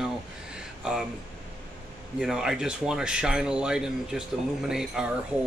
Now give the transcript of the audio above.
You know, I just want to shine a light and just illuminate our whole